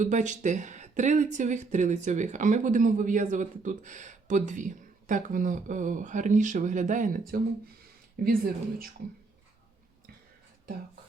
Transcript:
Тут, бачите, три лицьових, три лицьових, а ми будемо вив'язувати тут по дві. Так воно гарніше виглядає на цьому візеруночку. Так.